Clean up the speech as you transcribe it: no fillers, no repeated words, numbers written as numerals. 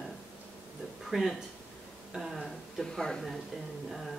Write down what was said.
The print department and